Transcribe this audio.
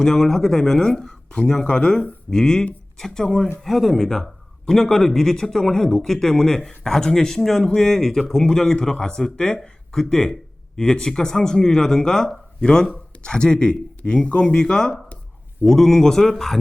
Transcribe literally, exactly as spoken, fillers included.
분양을 하게 되면은 분양가를 미리 책정을 해야 됩니다. 분양가를 미리 책정을 해 놓기 때문에 나중에 십 년 후에 이제 본분양이 들어갔을 때 그때 이제 집값 상승률이라든가 이런 자재비, 인건비가 오르는 것을 반